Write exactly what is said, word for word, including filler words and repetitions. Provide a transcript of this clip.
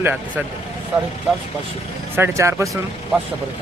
आता सध्या? साडेचारशे पाचशे. साडेचार पासून पाचशे पर्यंत.